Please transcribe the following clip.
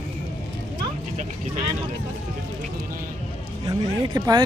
Ya miré, qué padre.